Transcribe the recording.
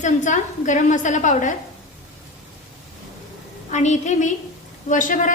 चमचा गरम मसाला पावडर आणि इथे मी वर्षभरात.